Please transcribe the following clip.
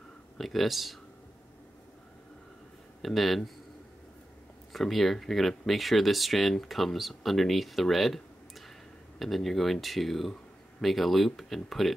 like this. And then from here, you're going to make sure this strand comes underneath the red, and then you're going to make a loop and put it